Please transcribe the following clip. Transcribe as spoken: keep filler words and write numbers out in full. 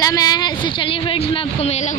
में आए हैं। तो चलिए फ्रेंड्स, मैं आपको मेला।